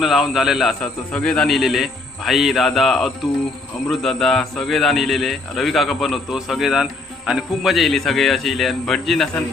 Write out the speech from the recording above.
लावून झालेला असा तो सगळेजण इलेले, भाई, दादा, अतू, अमृत दादा सगळेजण इलेले, रवी काका पण होतो, सगळेजण. आणि खूप मजा येली, सगळे असे इले. आणि भटजी नसन.